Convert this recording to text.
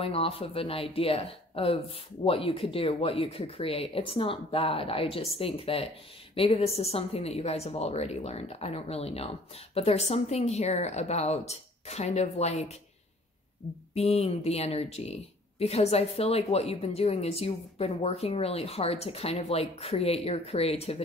Off of an idea of what you could do, what you could create. It's not bad. I just think that maybe this is something that you guys have already learned. I don't really know. But there's something here about kind of like being the energy, because I feel like what you've been doing is you've been working really hard to kind of like create your creativity.